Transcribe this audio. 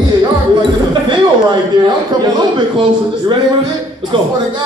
Yeah, y'all like it's a field right there. I'll come a little bit closer. Just You ready, bro? Let's go.